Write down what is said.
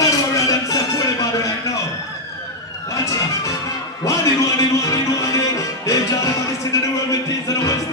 Warrior them say fully bad right now. Watch out. One in, one in, one in, one in. They jam the in the world with things and the West.